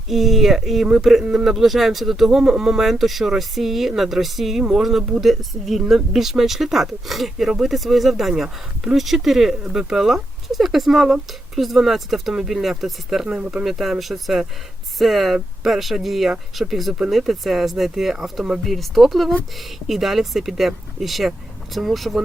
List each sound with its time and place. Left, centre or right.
0.1 s speech: centre
1.2 s speech: centre
1.5 s speech: centre
18.6 s speech: centre